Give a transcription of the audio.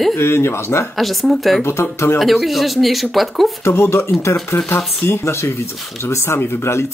Nieważne. A że smutek. Bo to miało A nie mogę się mniejszych płatków? To było do interpretacji naszych widzów, żeby sami wybrali,